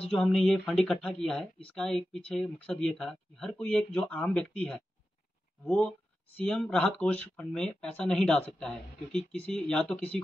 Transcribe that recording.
जो हमने ये फंड इकट्ठा किया है, इसका एक पीछे मकसद ये था कि हर कोई एक जो आम व्यक्ति है वो सीएम राहत कोष फंड में पैसा नहीं डाल सकता है, क्योंकि किसी या तो किसी।